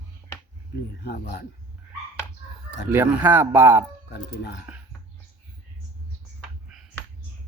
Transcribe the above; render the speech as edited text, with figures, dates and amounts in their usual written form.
เหรียญ5 บาท เหรียญ5 บาท กันที่นา